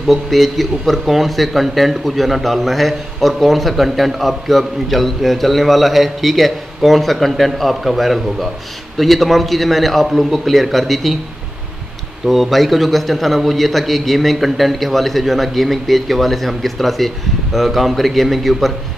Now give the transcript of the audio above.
Facebook page के ऊपर कौन से कंटेंट को जो है ना डालना है और कौन सा कंटेंट आपका चलने वाला है, ठीक है, कौन सा कंटेंट आपका वायरल होगा। तो ये तमाम चीज़ें मैंने आप लोगों को क्लियर कर दी थी। तो भाई का जो क्वेश्चन था ना वो ये था कि गेमिंग कंटेंट के हवाले से जो है ना, गेमिंग पेज के हवाले से हम किस तरह से काम करें गेमिंग के ऊपर।